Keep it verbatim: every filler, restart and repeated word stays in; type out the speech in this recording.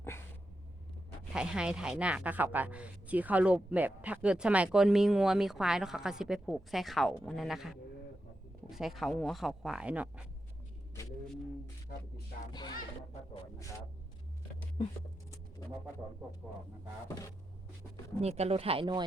ไถไฮไถนาก็เขาก็สิเคารพแบบถ้าเกิดสมัยก่อนมีงัวมีควายเนาะเขาก็สิไปผูกใส่เขานั่นนะคะ ผูกใส่เขางัวเขาควายเนาะ อย่าลืมเข้าไปติดตามช่องลุงว่าป้าสอนนะครับ ลุงว่าป้าสอนกกอกนะครับ นี่ก็รถไถน้อย